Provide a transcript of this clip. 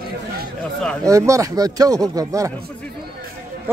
يا صاحبي. مرحبا توهم مرحبا.